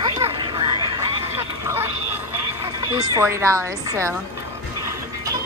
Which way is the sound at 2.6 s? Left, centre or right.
Centre.